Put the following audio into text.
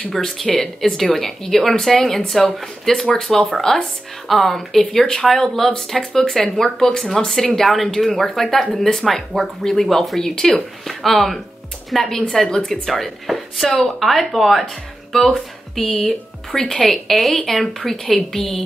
YouTuber's kid is doing it. You get what I'm saying? And so this works well for us. If your child loves textbooks and workbooks and loves sitting down and doing work like that, then this might work really well for you too. That being said, let's get started. So I bought both the PreK A and PreK B.